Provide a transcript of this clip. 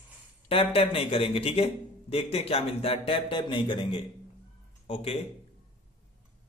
Tap tap नहीं करेंगे, ठीक है, देखते हैं क्या मिलता है। टैप टैप नहीं करेंगे, ओके।